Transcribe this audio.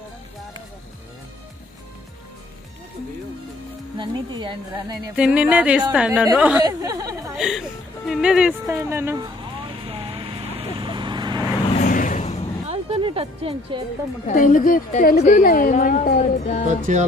నన్ను తీయండి రా, నేను నిన్నే తీస్తాను, నిన్నే తీస్తాను. వాళ్ళతోనే టచ్ చేయండి చేత్తో. తెలుగులో ఏమంటారు?